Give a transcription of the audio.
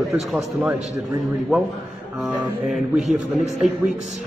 First class tonight, and she did really, really well. And we're here for the next 8 weeks.